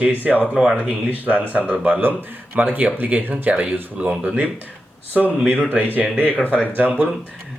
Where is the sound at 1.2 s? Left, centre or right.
Right.